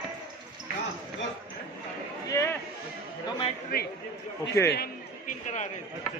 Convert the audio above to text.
ये dormitory. Okay. हम booking करा रहे हैं। अच्छा।